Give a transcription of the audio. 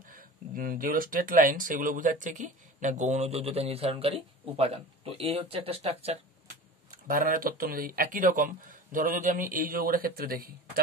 যেগুলো straight line সেগুলো বোঝাচ্ছে কি না গৌণ যোজ্যতা নির্ধারণকারী উপাদান। তো এই হচ্ছে একটা স্ট্রাকচার ভার্নারের তত্ত্ব অনুযায়ী। একই রকম ধরো যদি আমি এই যৌগটার ক্ষেত্রে দেখি,